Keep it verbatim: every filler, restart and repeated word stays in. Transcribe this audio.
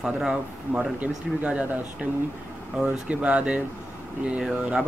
Father of modern chemistry भी कहा जाता है उस टाइम। और उसके बाद। रॉबर्ट।